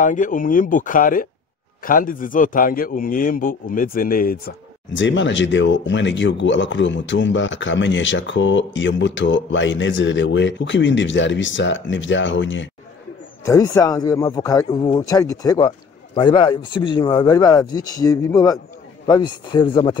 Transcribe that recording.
Umwimbu kare kandi zizotange umwimbu umeze neza. Nzeyimana Jedeo, umwenegihugu aba kuri uwo mutumba, akaba amenyesha ko iyo mbuto bayinezererewe kuko ibindi vyari bisa n'ivyahonye. Bisanzwe amavoka ubu cari igiterwa bari barasubije inyuma, bari baravyiciye bimwe babitereza.